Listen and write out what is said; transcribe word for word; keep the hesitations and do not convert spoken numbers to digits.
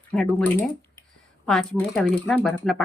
અને ડુંગળીને પાંચ મિનિટ આવી રીતના બરફના.